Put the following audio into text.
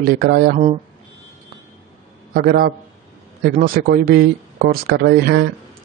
लेकर आया हूं। अगर आप इग्नू से कोई भी कोर्स कर रहे हैं।